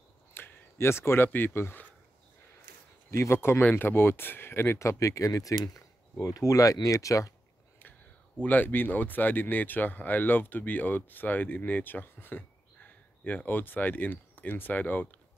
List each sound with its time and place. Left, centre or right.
0.3 s speech: left
3.1 s speech: left
8.4 s speech: left